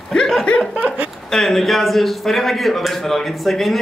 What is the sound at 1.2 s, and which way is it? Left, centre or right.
A man's voice, centre.